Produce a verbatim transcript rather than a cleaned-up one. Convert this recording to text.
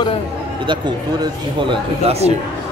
E da Cultura de Rolândia, da A C I R.